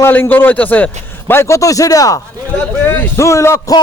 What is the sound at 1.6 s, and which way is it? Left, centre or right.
Speech, left.